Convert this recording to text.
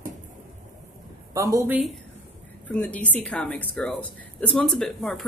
Bumblebee from the DC Comics Girls. This one's a bit more